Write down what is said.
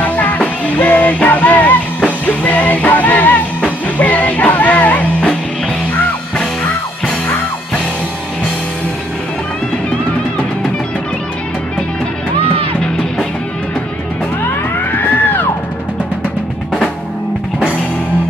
You really got me. You really got me. You really got me.